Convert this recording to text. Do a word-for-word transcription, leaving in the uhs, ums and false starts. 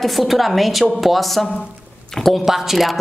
Que futuramente eu possa compartilhar.